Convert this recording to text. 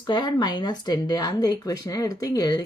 Square minus 2, அந்த ஈக்குவேஷனை எடுத்து இங்கே எழுதி.